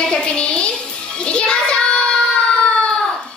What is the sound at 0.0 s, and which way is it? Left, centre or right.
Music, left.